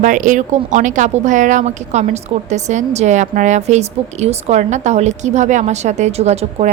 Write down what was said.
আবার এরকম অনেক আপু ভাইয়ারা আমাকে কমেন্টস করতেছেন যে আপনারা ফেসবুক ইউজ করেন না, তাহলে কিভাবে আমার সাথে যোগাযোগ করে।